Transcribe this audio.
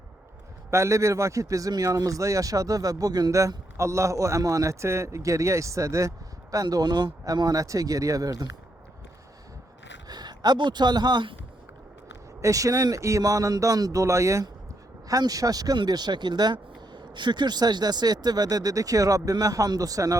Belli bir vakit bizim yanımızda yaşadı ve bugün de Allah o emaneti geriye istedi. Ben de onu emaneti geriye verdim. Ebu Talha eşinin imanından dolayı hem şaşkın bir şekilde şükür secdesi etti ve de dedi ki Rabbime hamdü sena.